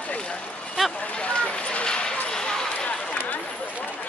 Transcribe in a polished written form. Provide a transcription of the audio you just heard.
Yep.